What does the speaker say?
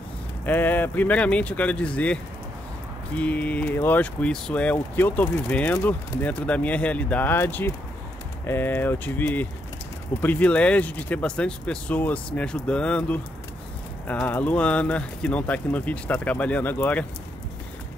Primeiramente eu quero dizer que, lógico, isso é o que eu tô vivendo dentro da minha realidade. Eu tive o privilégio de ter bastante pessoas me ajudando. A Luana, que não tá aqui no vídeo, tá trabalhando agora.